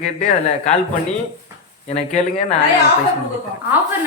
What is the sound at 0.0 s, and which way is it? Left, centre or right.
Speech, left.